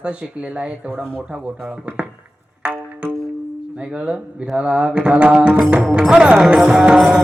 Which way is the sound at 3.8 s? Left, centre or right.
Right.